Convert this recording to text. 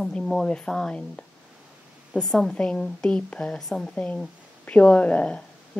Something more refined. There's something deeper, something purer.